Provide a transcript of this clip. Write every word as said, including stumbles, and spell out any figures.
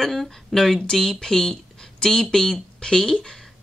No D P, D B P.